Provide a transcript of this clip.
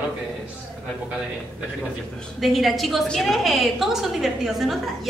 Que es la época de gira. De gira. Chicos, ¿quiénes? Todos son divertidos, se nota.